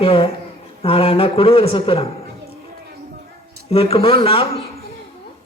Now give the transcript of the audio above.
நாராயண குடிவீர சத்திரம். இதற்கு முன் நாம்.